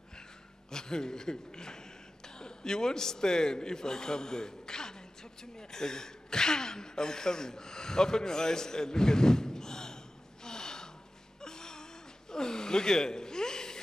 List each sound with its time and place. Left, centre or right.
0.7 s speech: centre
10.4 s gasp: centre